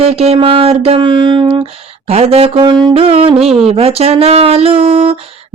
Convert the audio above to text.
మార్గం. 11 నీ వచనాలు.